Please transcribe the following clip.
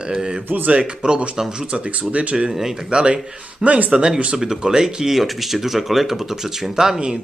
wózek, proboszcz tam wrzuca tych słodyczy, nie, i tak dalej. No i stanęli już sobie do kolejki, oczywiście duża kolejka, bo to przed świętami.